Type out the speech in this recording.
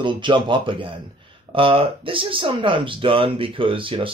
It'll jump up again. This is sometimes done because, you know,